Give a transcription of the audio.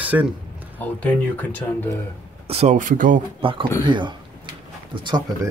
In. Oh, then you can turn the... So if we go back up here, the top of it.